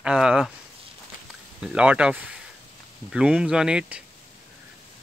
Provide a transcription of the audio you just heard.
A lot of blooms on it.